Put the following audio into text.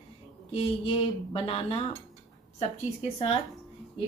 कि ये बनाना सब चीज़ के साथ ये।